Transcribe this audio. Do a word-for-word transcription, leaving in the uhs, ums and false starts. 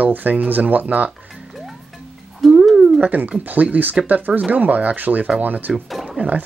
Things and whatnot. Woo, I can completely skip that first Goomba, actually, if I wanted to. And I